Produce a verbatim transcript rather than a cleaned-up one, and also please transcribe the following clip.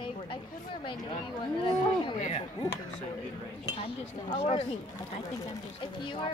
I could wear my navy one that I Yeah. I'm just gonna Or pink. I think I'm just If you are.